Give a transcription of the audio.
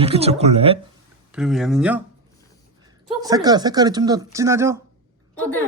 밀크 초콜릿. 그리고 얘는요? 색깔이 좀 더 진하죠? 네.